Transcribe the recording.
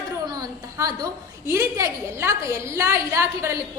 ಅನ್ನುವಂತಹದ್ದು ಈ ರೀತಿಯಾಗಿ ಎಲ್ಲ ಇಲಾಖೆಗಳಲ್ಲಿ.